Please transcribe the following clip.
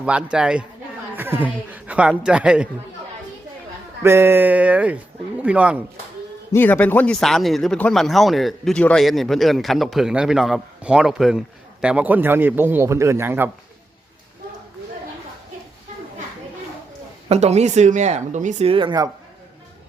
หวานใจ หวานใจ เบยโอ้พี่น้อง นี่ถ้าเป็นคนอีสานนี่หรือเป็นคนบ้านเฮาเนี่ยอยู่ที่ร้อยเอ็ดนี่เพิ่นเอิ้นขันดอกเพิงนะครับพี่น้องครับหอดอกเพิง แต่ว่าคนแถวนี้บ่ฮู้ว่าเพิ่นเอิ้นหยังครับ มันต้องมีซื้อแม่ มันต้องมีซื้อกันครับ